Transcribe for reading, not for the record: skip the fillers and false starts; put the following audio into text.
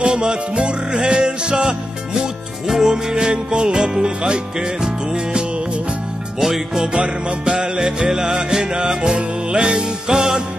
Omat murheensa, mut huominenko lopun kaikkeen tuo? Voiko varman päälle elää enää ollenkaan?